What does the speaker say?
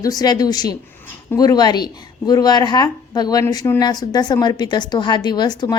दुसऱ्या दिवशी गुरुवारी, गुरुवार हा भगवान विष्णूंना सुद्धा समर्पित असतो हा दिवस. तुम्हाला.